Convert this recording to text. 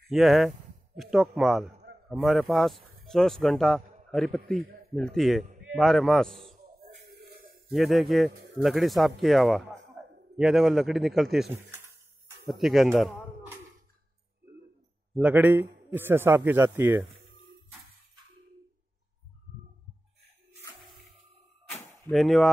यह है स्टॉक माल। हमारे पास 24 घंटा हरी पत्ती मिलती है, 12 मास। ये देखिए लकड़ी साफ किया हुआ, यह देखो लकड़ी निकलती है इस पत्ती के अंदर, लकड़ी इससे साफ की जाती है। धन्यवाद।